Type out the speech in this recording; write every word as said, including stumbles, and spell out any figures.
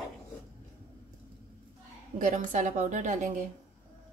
गरम मसाला पाउडर डालेंगे।